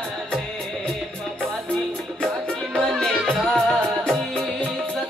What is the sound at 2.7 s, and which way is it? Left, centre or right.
Music, centre.